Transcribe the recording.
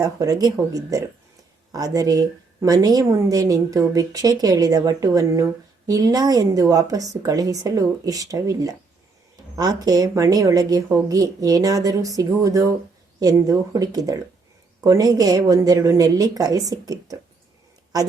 ಹೊರಗೆ ಹೋಗಿದ್ದರು. ಆದರೆ ಮನೆಯ ಮುಂದೆ ನಿಂತು ಭಿಕ್ಷೆ ಕೇಳಿದ ವಟುವನ್ನು ಇಲ್ಲ ಎಂದು ವಾಪಸ್ಸು ಕಳುಹಿಸಲು ಇಷ್ಟವಿಲ್ಲ. ಆಕೆ ಮನೆಯೊಳಗೆ ಹೋಗಿ ಏನಾದರೂ ಸಿಗುವುದೋ ಎಂದು ಹುಡುಕಿದಳು. ಕೊನೆಗೆ ಒಂದೆರಡು ನೆಲ್ಲಿಕಾಯಿ ಸಿಕ್ಕಿತ್ತು.